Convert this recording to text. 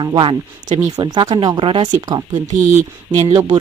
างวัน จะมีฝนฟ้าคะนอง10%ของพื้นที่ เน้นลพบุ